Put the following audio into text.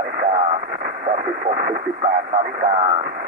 ฬิกาและ 16 ถึง 18 นาฬิกา